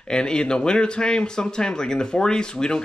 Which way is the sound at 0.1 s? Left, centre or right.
Left.